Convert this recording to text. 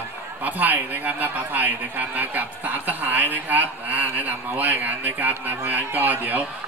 ป๋าไผ่นะครับนะป๋าไผ่นะครับนะกับสามสหายนะครับแนะนำมาว่าอย่างนั้นนะครับนะเพราะฉะนั้นก็เดี๋ยว